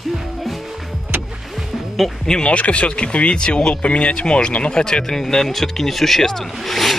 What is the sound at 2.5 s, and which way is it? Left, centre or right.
Speech, left.